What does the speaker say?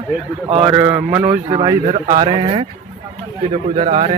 और मनोज भाई इधर आ रहे हैं, ये देखो इधर आ रहे हैं।